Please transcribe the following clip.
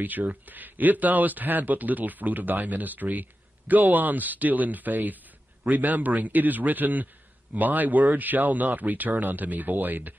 Preacher, if thou hast had but little fruit of thy ministry, go on still in faith, remembering it is written, My word shall not return unto me void.